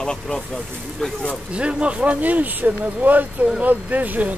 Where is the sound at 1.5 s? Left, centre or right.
Centre.